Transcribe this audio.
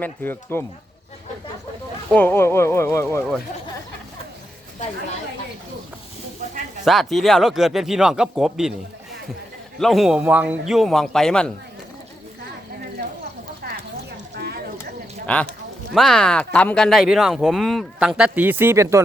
ม่นถืกตุ้ม โอ้ย โอ้ย โอ้ย ชาติที่แล้วลาวเกิดเป็นพี่น้องกับกบดินี่ ลาวฮู้หม่องอยู่หม่องไปมัน อ่ะ มาตำกันได้พี่น้อง ผมตั้งแต่ตี 4 เป็นต้น